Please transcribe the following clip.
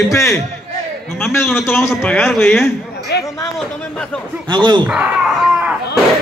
Felipe, no mames, no te vamos a pagar, güey, ¿eh? No mames, tomen vaso. A huevo.